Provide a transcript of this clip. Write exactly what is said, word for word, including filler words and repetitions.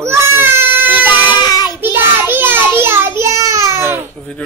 বিদায় বিদায় বিদায় বিদায়। হ্যাঁ, ভিডিও।